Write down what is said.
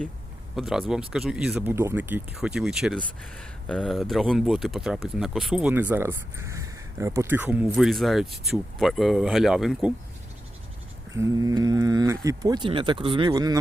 Одразу вам скажу, і забудовники, які хотіли через драгонботи потрапити на косу, вони зараз по-тихому вирізають цю галявинку. І потім, я так розумію, вони.